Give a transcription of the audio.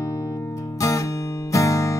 (no speech)